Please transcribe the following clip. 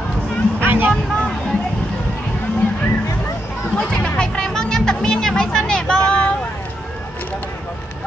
អរគុណបង 1.25បងញ៉ាំទឹកមៀនញ៉ាំអីសិននេះបង។